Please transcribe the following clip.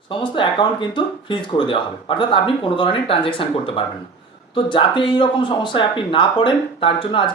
সমস্ত অ্যাকাউন্ট কিন্তু ফ্রিজ করে দেওয়া হবে, অর্থাৎ আপনি কোনো ধরনের ট্রানজ্যাকশান করতে পারবেন না। তো যাতে এই রকম সমস্যায় আপনি না পড়েন, তার জন্য আজ।